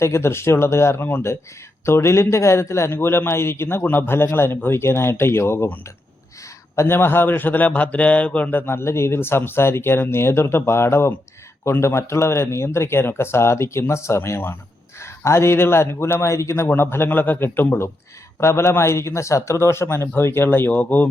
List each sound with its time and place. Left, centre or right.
0.0 s a man's voice: left
6.7 s a man's voice: left